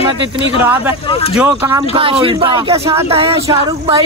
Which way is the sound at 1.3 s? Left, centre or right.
Centre.